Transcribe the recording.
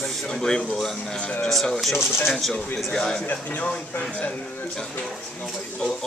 Unbelievable, and just shows the potential of this guy. And, yeah,